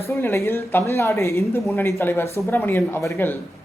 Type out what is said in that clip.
சூழ்நிலையில் தமிழ்நாடு இந்து முன்னணி தலைவர் சுப்பிரமணியன் அவர்கள்.